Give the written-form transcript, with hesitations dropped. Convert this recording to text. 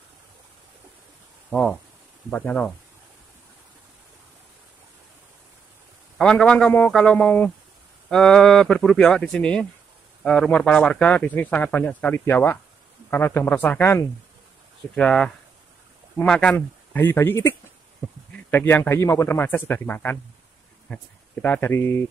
Oh, tempatnya no. Kawan-kawan, kamu kalau mau berburu biawak di sini, rumor para warga di sini sangat banyak sekali biawak karena sudah meresahkan, sudah memakan bayi-bayi itik. Baik yang bayi maupun remaja sudah dimakan. Kita dari